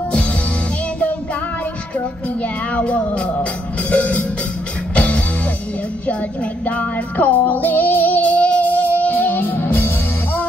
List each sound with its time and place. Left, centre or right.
2.0 s speech: left
3.9 s music: left
6.6 s music: left